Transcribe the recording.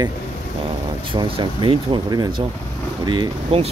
중앙시장 메인통을 걸으면서 우리.